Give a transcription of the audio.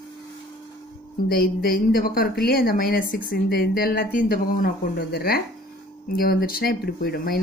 இந்த பக்கம் இருக்கு இல்லையா, இந்த -6, இந்த எல்லாத்தையும் இந்த பக்கம் நான் கொண்டு வந்துடுறேன். இங்கே வந்துடுச்சுன்னா இப்படி போயிடும்.